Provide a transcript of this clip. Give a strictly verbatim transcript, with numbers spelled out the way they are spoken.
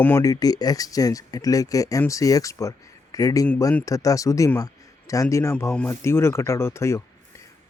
Commodity exchange એટલે કે MCX પર ટ્રેડિંગ બંધ થતા સુધીમાં ચાંદીના ભાવમાં તીવ્ર ઘટાડો થયો.